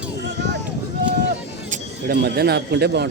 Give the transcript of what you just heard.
ఇక్కడ మధ్యాహ్నం ఆపుకుంటే బాగుంటుంది.